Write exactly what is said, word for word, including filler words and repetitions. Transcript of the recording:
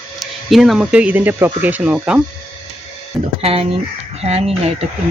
ഇനി നമുക്ക് ഇതിന്റെ പ്രൊപ്പഗേഷൻ നോക്കാം. ഹാങ്ങിങ് ഹാങ്ങിങ് ആയിട്ട്.